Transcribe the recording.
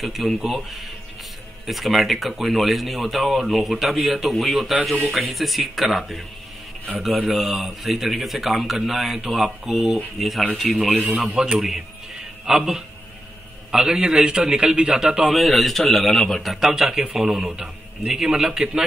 क्योंकि उनको स्कीमेटिक का कोई नॉलेज नहीं होता, और नो होता भी है तो वही होता है जो वो कहीं से सीख कर आते हैं। अगर सही तरीके से काम करना है तो आपको ये सारा चीज़ नॉलेज होना बहुत ज़रूरी है। अब अगर ये रजिस्टर निकल भी जाता तो हमें रजिस्टर लगाना पड़ता, तब जाके फ़ोन ऑन होता। देखिए मतलब कितना।